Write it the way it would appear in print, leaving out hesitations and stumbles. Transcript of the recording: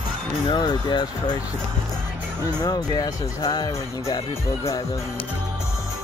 You know the gas price. You know gas is high when you got people driving.